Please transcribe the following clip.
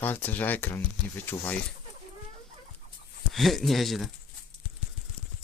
Palce, że ekran nie wyczuwa ich. Nieźle.